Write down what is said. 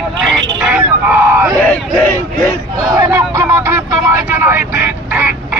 মুখ্যমন্ত্রী তোমায় জানাই ধিক ধিক।